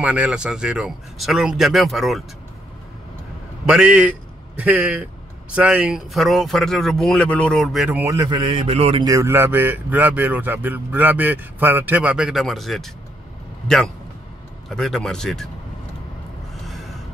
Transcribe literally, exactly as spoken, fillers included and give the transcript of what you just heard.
Manela sanserom salon jamben farolt bari sayin faro farata to bun le be lorol be to mo le fele be lori nde dulabe dulabe lota dulabe fara teba be da marseti jang abe da marseti.